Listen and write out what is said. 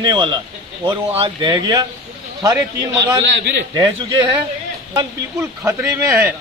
वाला और वो आज ढह गया। सारे 3 मकान ढह चुके हैं, बिल्कुल खतरे में है।